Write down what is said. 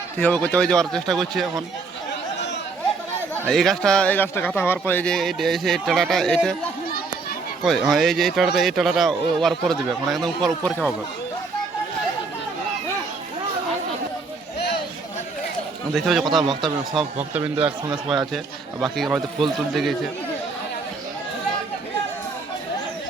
ঠিকভাবে করতে ওই যাওয়ার চেষ্টা করছে এখন। এই গাছটা গাঁথা হওয়ার পর এই যে এই টেড়াটা, এটা কই, হ্যাঁ, এই যে এই টেড়াটা ওর উপরে দিবে, মানে একদম উপর উপরে চাপাবে। দেখতে পাচ্ছি কথা ভক্ত, সব ভক্তবৃন্দ একসঙ্গে সবাই আছে, আর বাকি হয়তো ফুল তুলতে গেছে।